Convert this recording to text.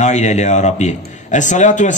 Nail eyle ya Rabbi. Esselatu.